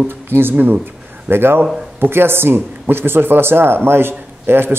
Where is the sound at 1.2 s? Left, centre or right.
Right.